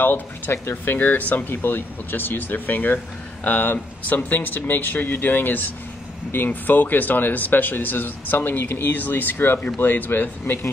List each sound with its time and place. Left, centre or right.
0.0 s speech: left